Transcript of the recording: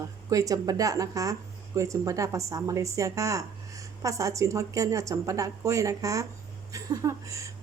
Kuih cempedak นะคะ kuih cempedak ภาษามาเลเซียค่ะ ภาษาจีนฮกเกี้ยนเนี่ย cempedak kuih นะคะ